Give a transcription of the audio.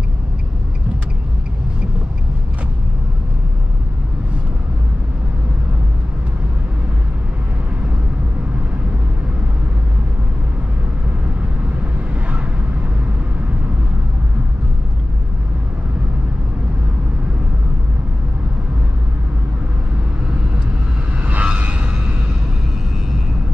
(no speech)